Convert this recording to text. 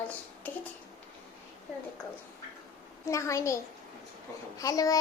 ঠিক আছে, না হয়নি। হ্যালো।